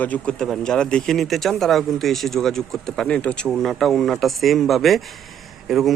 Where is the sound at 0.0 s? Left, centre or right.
Left.